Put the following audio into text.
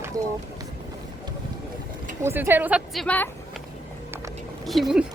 또 옷을 새로 샀지만 기분.